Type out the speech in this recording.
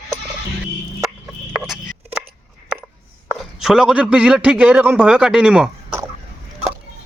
শোলা কচুর পিসগুলো ঠিক এইরকমভাবে কাটিয়ে নিব।